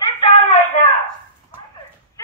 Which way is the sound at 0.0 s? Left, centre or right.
Centre.